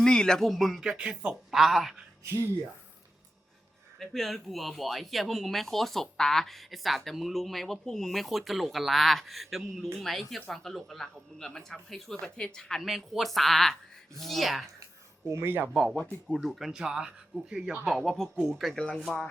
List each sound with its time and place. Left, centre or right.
0.0 s speech: centre
4.0 s speech: centre
15.3 s speech: right
15.7 s speech: centre
17.8 s speech: centre
18.7 s speech: centre